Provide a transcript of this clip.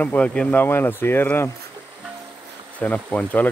Pues aquí andamos en la sierra. Se nos ponchó la